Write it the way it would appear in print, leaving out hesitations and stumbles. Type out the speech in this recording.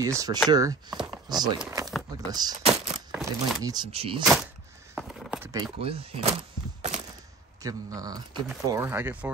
Cheese for sure. This is like, look at this. They might need some cheese to bake with, you know. Give them four. I get four.